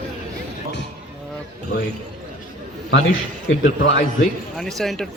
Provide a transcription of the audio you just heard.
হয়ে আনিস এন্টারপ্রাইজে। আনিসা।